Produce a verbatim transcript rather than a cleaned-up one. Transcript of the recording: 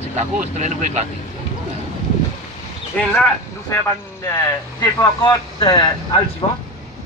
C'est la cause, c'est nous éclater. Et là, nous faisons un départ euh, al divan.